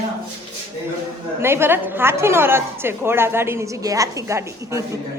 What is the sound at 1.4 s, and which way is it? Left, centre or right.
A woman's voice, centre.